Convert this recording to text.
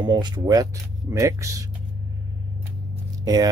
Almost wet mix.